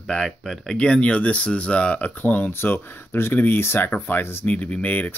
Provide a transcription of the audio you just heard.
Back. But again, you know, this is a clone, so there's going to be sacrifices need to be made.